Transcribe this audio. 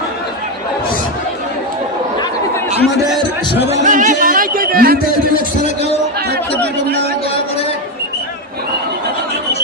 আমাদের সভামঞ্চে নির্ধারিত লোক ছাড়া কেউ থাকতে পারবেন না, দয়া করে।